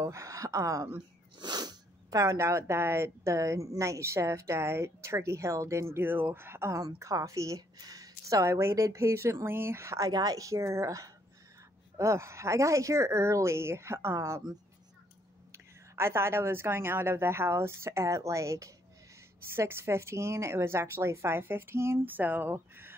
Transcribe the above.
Found out that the night shift at Turkey Hill didn't do coffee. So I waited patiently. I got here early. I thought I was going out of the house at like 6:15. It was actually 5:15. So